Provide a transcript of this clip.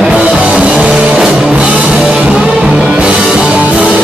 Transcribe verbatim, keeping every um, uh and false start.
(no speech)